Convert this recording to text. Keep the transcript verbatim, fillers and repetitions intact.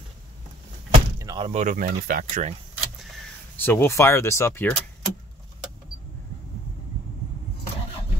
in automotive manufacturing. So we'll fire this up here.